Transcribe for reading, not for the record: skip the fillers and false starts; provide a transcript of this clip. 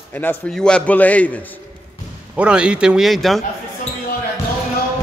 And that's for you at Bullet Havens. Hold on, Ethan, we ain't done. That's for some of y'all that don't know.